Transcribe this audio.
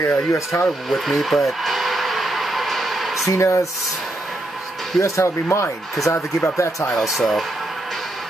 U.S. title with me, but Cena's U.S. title will be mine, because I have to give up that title, so.